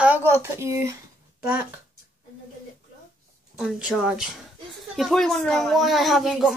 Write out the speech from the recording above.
I've got to put you back on charge. You're probably wondering why I haven't got